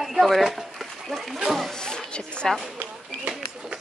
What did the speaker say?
Over there. Check this out.